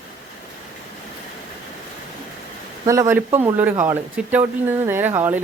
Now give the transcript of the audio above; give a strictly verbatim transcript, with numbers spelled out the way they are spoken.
നല്ല വലിപ്പമുള്ളൊരു hall. Sit ഔട്ടിൽ നിന്ന് നേരെ ഹാളിൽ.